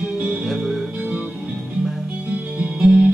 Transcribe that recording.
Never come back.